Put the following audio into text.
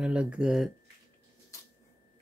Look good.